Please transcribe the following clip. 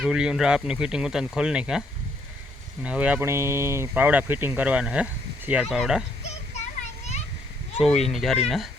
રૂલિયન રાપની fitting ઉતાર ખોલી નાખ્યા અને હવે આપણી પાવડા ફિટિંગ કરવાના છે, શિયાળ પાવડા 24ની જારીના.